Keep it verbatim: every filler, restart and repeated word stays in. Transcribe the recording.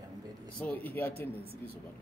So i-attendance izoba.